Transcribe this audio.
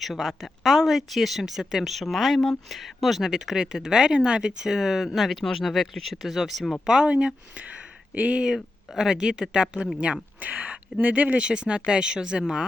Відчувати. Але тішимося тим, що маємо. Можна відкрити двері, навіть можна виключити зовсім опалення і радіти теплим дням. Не дивлячись на те, що зима,